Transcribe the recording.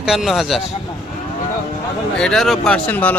51,000। এটারও পার্সেন্ট ভালো।